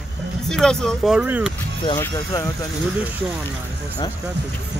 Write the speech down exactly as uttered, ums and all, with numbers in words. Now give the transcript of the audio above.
You serious o? For real. So you're not, so you're not telling me. You only show am now. You for subscribe to the.